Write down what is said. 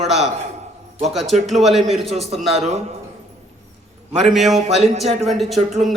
కూడా ఒక చెట్లు వలె మీరు చూస్తున్నారు. మరి మేము ఫలించేటువంటి చెట్లు.